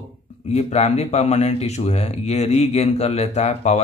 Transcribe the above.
ये primary permanent tissue है, ये रीगेन कर लेता है पावर।